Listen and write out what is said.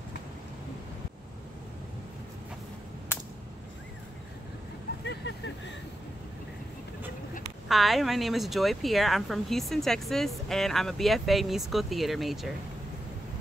Hi, my name is Joy Pierre. I'm from Houston, Texas, and I'm a BFA musical theater major.